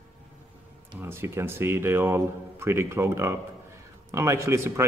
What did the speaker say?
As you can see, they all pretty clogged up. I'm actually surprised.